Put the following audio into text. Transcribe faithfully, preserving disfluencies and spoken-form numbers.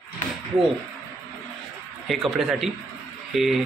ओ हे कपड्यासाठी हे.